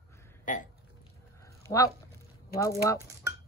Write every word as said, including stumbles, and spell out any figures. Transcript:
Wow. Wow, wow.